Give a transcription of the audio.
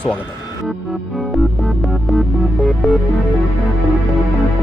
സ്വാഗതം.